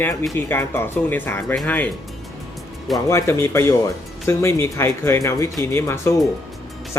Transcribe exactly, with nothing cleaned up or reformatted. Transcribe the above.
นะวิธีการต่อสู้ในศาลไว้ให้ หวังว่าจะมีประโยชน์ ซึ่งไม่มีใครเคยนำวิธีนี้มาสู้